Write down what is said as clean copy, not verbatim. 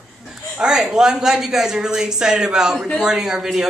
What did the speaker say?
All right, well, I'm glad you guys are really excited about recording our video.